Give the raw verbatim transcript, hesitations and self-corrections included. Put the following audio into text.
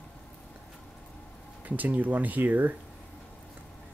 Continued one here.